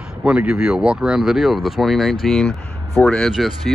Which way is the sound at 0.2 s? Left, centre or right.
Centre.